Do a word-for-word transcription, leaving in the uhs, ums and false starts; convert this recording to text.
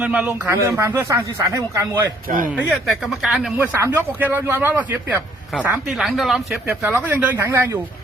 งินมาลงขันเดิมพันเพื่อสร้างสีสันให้วงการมวย ใช่ ไอ้เหี้ยแต่กรรมการเนี่ยมวยสามยกโอเคเรายอมรับเราเสียเปรียบ ครับ สามปีหลังเราเสียเปรียบแต่เราก็ยังเดินแข็งแรงอยู่